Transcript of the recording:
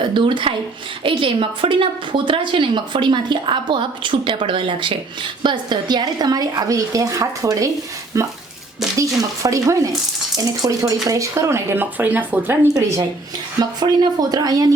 દૂર થાય એટલે મગફળીના ફોતરા છે ને મગફળીમાંથી આપોઆપ છૂટા પડવા લાગશે. બસ, તો ત્યારે તમારે આવી રીતે હાથ વડે બધી જ મગફળી હોય ને એને થોડી થોડી પ્રેસ કરો ને એટલે મગફળીના ફોતરા નીકળી જાય. મગફળીના ફોતરા અહીંયા.